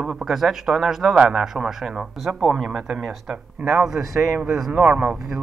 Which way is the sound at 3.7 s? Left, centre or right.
Centre.